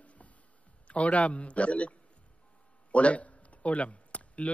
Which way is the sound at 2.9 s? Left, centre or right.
Left.